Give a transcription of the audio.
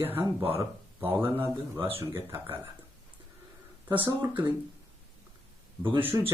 Ham borib bog'lanadi va shunga taqaladi. Tasavvur qiling, bugun shuncha.